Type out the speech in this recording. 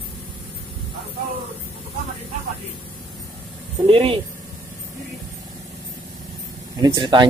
Sendiri. Ini ceritanya.